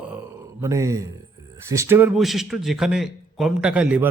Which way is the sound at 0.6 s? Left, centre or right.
Centre.